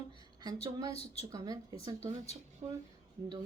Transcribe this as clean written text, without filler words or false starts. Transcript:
한쪽만 수축하면 회선 또는 척골 운동이.